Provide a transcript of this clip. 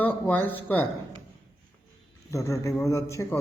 Y square, dot dot এভাবে যাচ্ছে।